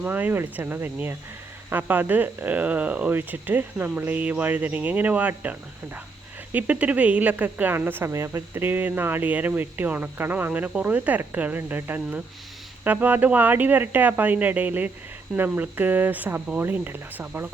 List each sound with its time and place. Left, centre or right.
0.0 s speech: right